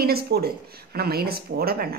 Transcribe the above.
Minus போடு, ஆனால் minus போட வேணாம்.